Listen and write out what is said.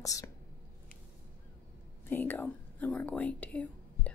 There you go. And we're going to.